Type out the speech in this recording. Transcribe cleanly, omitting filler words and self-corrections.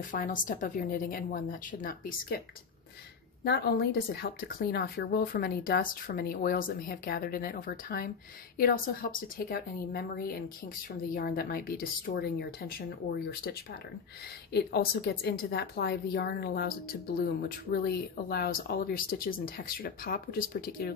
The final step of your knitting and one that should not be skipped. Not only does it help to clean off your wool from any dust, from any oils that may have gathered in it over time, it also helps to take out any memory and kinks from the yarn that might be distorting your tension or your stitch pattern. It also gets into that ply of the yarn and allows it to bloom, which really allows all of your stitches and texture to pop, which is particularly